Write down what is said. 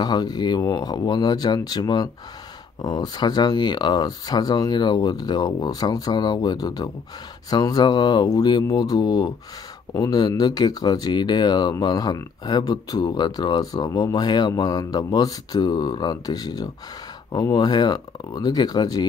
하기 원하지 않지만 사장이라고 해도 되고 상사라고 해도 되고 상사가 우리 모두 오늘 늦게까지 일해야만 한 have to가 들어가서 뭐뭐 해야만 한다, must란 뜻이죠. 뭐뭐 해야 늦게까지.